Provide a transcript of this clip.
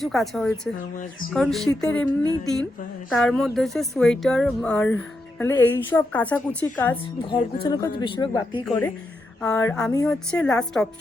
কিছু কাঁচা হয়েছে, কারণ শীতের এমনি দিন, তার মধ্যে হচ্ছে সোয়েটার আর নাহলে এইসব কাচাকুচি কাজ, ঘর গুছানোর কাজ বেশিরভাগ বাপিই করে, আর আমি হচ্ছে লাস্ট।